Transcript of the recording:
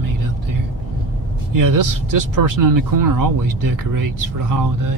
Meet up there. Yeah, this person on the corner always decorates for the holiday.